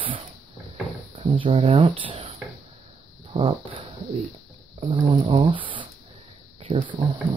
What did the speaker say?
Comes right out. Pop the other one off. Careful.